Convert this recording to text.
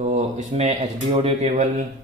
तो इसमें HD audio cable.